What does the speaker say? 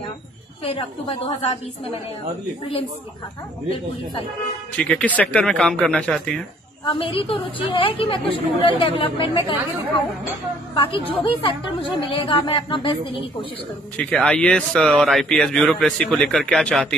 फिर अक्टूबर 2020 में मैंने प्रीलिम्स लिखा था, फिर पूरी साल। ठीक है, किस सेक्टर में काम करना चाहती हैं? मेरी तो रुचि है कि मैं कुछ रूरल डेवलपमेंट में करके दिखाऊं, बाकी जो भी सेक्टर मुझे मिलेगा मैं अपना बेस्ट देने की कोशिश करूंगी। ठीक है, आईएएस और आईपीएस ब्यूरोक्रेसी को लेकर क्या चाहती?